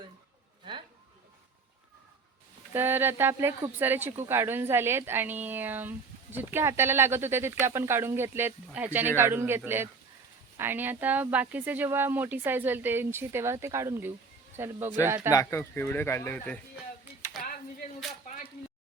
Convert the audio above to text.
तर आता आपले खूप सारे चिकू काढून झालेत आणि जितके हाताला लागत होते तितके आपण काढून घेतलेत, ह्याच्याने काढून घेतलेत आणि आता बाकीचे जेव्हा मोठी साईज होईल त्यांची तेव्हा ते काढून घेऊ. चल बघूया आता. दाखव केवढे काढले होते.